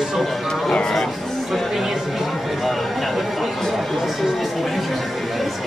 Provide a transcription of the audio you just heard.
Alright.